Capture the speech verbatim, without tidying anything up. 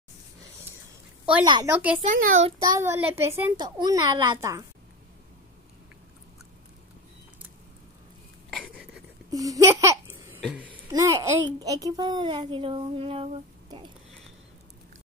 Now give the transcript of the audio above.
Hola, los que se han adoptado, le presento una rata. No, el equipo de la.